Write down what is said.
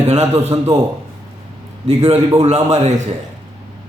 ઘણા તો સંતો દીકરીઓથી બહુ લાંબા રહે છે.